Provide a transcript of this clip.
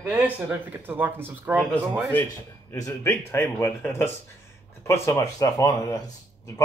There, so don't forget to like and subscribe as always. Fit. It's a big table, but it does put so much stuff on it. It's